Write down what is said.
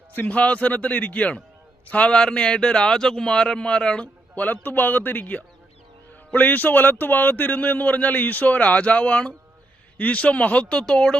സിംഹാസനത്തിലിരിക്കുകയാണ്. സാധാരണയായിട്ട് രാജകുമാരന്മാരാണ് വലത്തു ഭാഗത്തിരിക്കുക. അപ്പോൾ ഈശോ വലത്തു ഭാഗത്തിരുന്നു എന്ന് പറഞ്ഞാൽ ഈശോ രാജാവാണ്. ഈശോ മഹത്വത്തോട്